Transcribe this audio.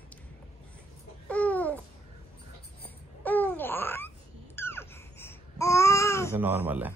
ये तो नॉर्मल है।